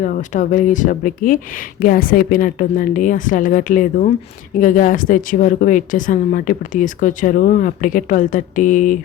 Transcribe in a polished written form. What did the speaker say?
Stove వెలిగించేటప్పటికి gas అయిపోయినట్టుందండి, అసలు వెలగట్లేదు. ఇంకా gas తెచ్చే వరకు వెయిట్ చేశాను అనమాట. ఇప్పుడు తీసుకొచ్చారు. అప్పటికే 12:30.